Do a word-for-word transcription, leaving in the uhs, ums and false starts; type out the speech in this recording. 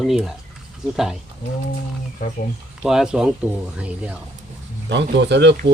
นี่แหละสุดท้าย โอ้ครับผม เพราะว่าสองตัวให้แล้ว สองตัวเสยเลือกปู